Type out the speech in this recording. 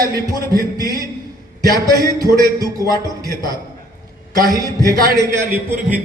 लिपूर भिंती त्यातही थोडे दुःख वाटून घेतात. काही भेगाळलेल्या लिपूर भिंती.